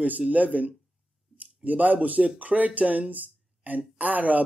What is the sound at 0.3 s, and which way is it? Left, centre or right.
A man's voice, right.